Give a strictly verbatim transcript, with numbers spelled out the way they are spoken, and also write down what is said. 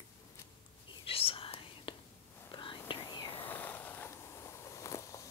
Each side behind your ear.